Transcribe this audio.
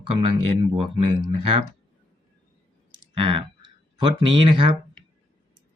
กำลัง n บวก1นะครับ พจน์นี้นะครับ